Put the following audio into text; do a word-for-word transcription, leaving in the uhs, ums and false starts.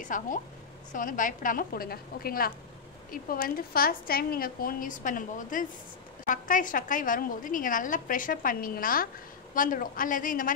ஆகும். ஸோ வந்து பயப்படாமல் போடுங்க, ஓகேங்களா? இப்போ வந்து ஃபர்ஸ்ட் டைம் நீங்கள் கோன் யூஸ் பண்ணும்போது ஸ்ட்ரக்காய் ஸ்ட்ரக்காய் வரும்போது நீங்கள் நல்லா ப்ரெஷர் பண்ணிங்கன்னா வந்துடும். அல்லது இந்த மாதிரி.